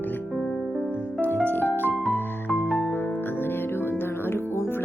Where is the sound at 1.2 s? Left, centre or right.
Left.